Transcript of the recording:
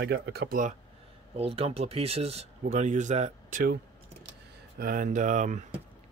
I got a couple of old Gunpla pieces. We're going to use that too. And